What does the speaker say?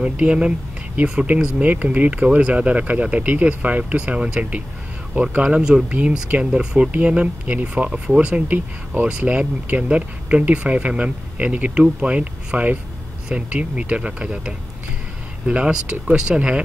70 mm। ये फुटिंग्स में concrete cover ज़्यादा रखा जाता है, ठीक है, 5 to 7 centi. और कॉलम्स और बीम्स के अंदर 40 mm यानी 4 सेंटी और स्लैब के अंदर 25 mm यानी कि 2.5 सेंटीमीटर रखा जाता है। लास्ट क्वेश्चन है।